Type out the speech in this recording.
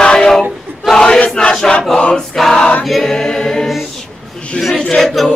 To jest nasza polska wieś. Życie tu.